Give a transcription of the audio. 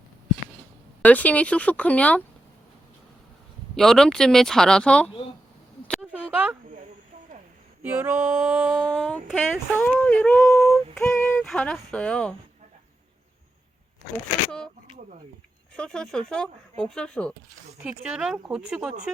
열심히 쑥쑥 크면 여름쯤에 자라서 옥수수가 요렇게 해서 요렇게 자랐어요. 옥수수, 수수수수, 옥수수. 뒷줄은 고추고추.